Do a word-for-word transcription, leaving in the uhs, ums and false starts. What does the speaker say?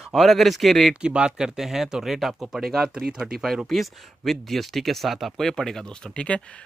और अगर इसके रेट की बात करते हैं तो रेट आपको पड़ेगा three thirty five rupees with G S T के साथ आपको ये पड़ेगा दोस्तों, ठीक है।